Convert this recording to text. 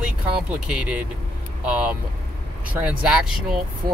Complicated transactional